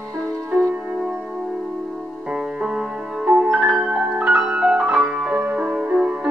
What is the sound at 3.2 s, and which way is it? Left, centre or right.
Music, centre.